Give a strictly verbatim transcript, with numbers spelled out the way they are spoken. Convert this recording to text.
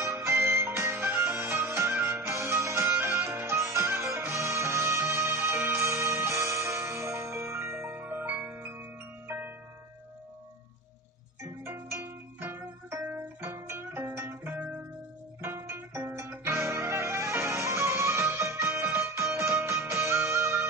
(no speech)